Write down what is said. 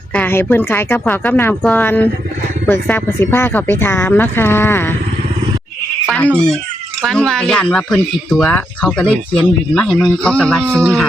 ค่ะ ให้เพิ่นขายกับข้าวกับน้ำก่อน เบิกทรัพย์ก็สิพาเขาไปถามเนาะค่ะ ฝัน บัดนี้ ฝันว่า ย่านว่าเพิ่นขี้ตั๋ว เขาก็เลยเขียนบิลมาให้มึง เขาก็ว่า 05